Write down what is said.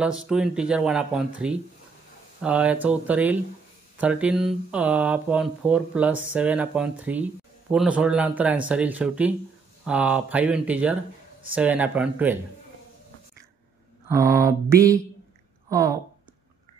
Plus two integer 1 upon 3. याचं उत्तर येईल 13 upon 4 plus 7 upon 3. पूर्ण सोडल्यानंतर ॲन्सर येईल शेवटी five integer 7 upon 12. B.